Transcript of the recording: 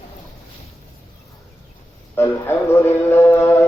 الحمد لله.